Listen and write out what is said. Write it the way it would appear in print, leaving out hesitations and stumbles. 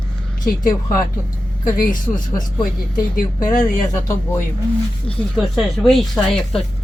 Чи йти в хату. Каже: "Ісус Господі, ти йди вперед, я за тобою". І тільки це ж вийшла, як то.